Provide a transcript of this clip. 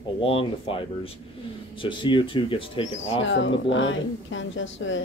along the fibers. So CO2 gets taken off from the blood. I can just